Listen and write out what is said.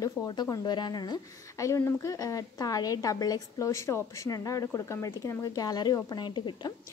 ഒരു ഫോട്ടോ കൊണ്ടുവരാനാണ്. അതിൽ നമുക്ക് താഴെ double exposure option ഉണ്ട്. അവിടെ കൊടുക്കുമ്പോഴത്തേക്ക് നമുക്ക് ഗാലറി ഓപ്പൺ ആയിട്ട് കിട്ടും.